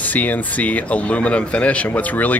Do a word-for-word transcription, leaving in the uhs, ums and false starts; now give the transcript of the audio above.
C N C aluminum finish, and what's really